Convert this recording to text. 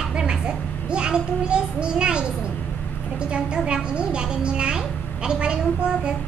Bermaksud dia ada tulis nilai di sini. Seperti contoh graf ini, dia ada nilai dari Kuala Lumpur ke